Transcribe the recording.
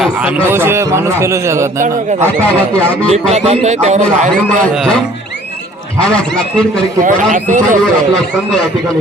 अनुभवशिवाय माणूस खेळू शकत नाही ना. आता बाकी आमिर पाटील आपल्याला हनुमान जंप घ्यावाच लागतील, कारण की बराच पिछाडीवर आपला संघ या ठिकाणी.